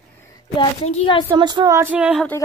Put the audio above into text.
Yeah, thank you guys so much for watching. I hope you